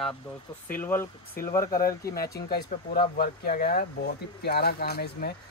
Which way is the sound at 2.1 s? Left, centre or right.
Left.